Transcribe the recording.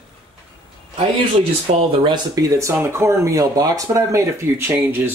I usually just follow the recipe that's on the cornmeal box, but I've made a few changes.